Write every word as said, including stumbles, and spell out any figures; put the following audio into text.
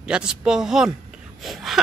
Di atas pohon.